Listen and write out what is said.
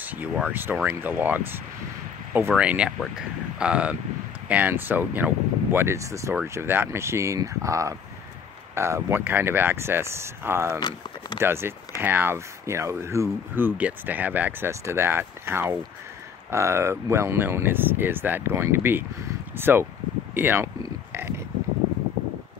You are storing the logs over a network. And so, what is the storage of that machine? What kind of access does it have? You know, who gets to have access to that? How well known is that going to be? So, you know,